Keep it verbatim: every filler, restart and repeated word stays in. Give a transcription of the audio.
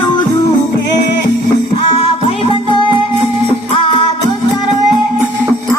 દુખે. આ ભાઈબંધોએ, આ દોસ્તારોએ.